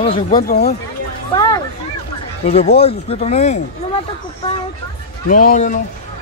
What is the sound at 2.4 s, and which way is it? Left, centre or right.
Speech, left.